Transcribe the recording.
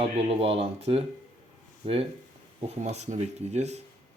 Kablolu bağlantı ve okumasını bekleyeceğiz.